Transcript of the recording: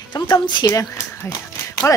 咁今次咧係可能。